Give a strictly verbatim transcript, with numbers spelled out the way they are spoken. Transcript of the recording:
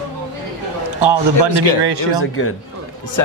Oh, the bun to meat ratio? It was a good.